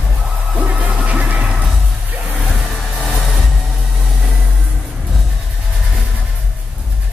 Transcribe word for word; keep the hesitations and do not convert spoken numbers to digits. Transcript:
We back in it.